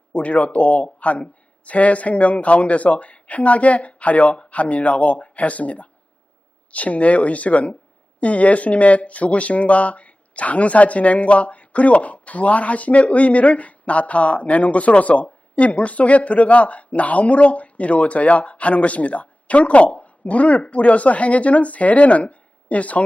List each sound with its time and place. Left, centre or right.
0.1 s speech: left